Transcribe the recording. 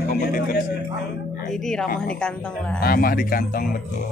Kompetitor sih. Jadi ramah di kantong lah. Ramah di kantong, betul.